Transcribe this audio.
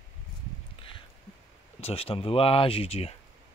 Coś tam wyłazi.